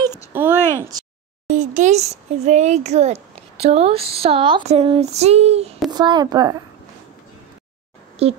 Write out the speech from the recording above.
Orange. It is very good. So soft and fiber. It.